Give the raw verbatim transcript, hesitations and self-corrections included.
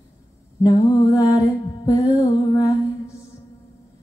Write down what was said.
Know that it will rise.